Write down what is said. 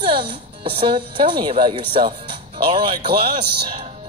Awesome! So tell me about yourself. All right, class.